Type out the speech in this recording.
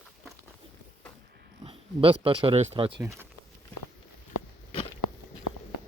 Без першої реєстрації.